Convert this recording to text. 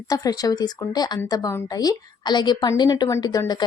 ఎంత ఫ్రెష్ అవి తీసుకుంటే అంత బాగుంటాయి. అలాగే పండినటువంటి దొండకాయ.